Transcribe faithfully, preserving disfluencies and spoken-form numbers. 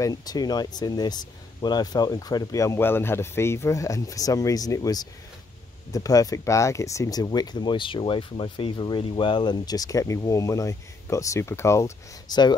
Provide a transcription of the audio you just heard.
Spent two nights in this when I felt incredibly unwell and had a fever, and for some reason it was the perfect bag. It seemed to wick the moisture away from my fever really well and just kept me warm when I got super cold. So.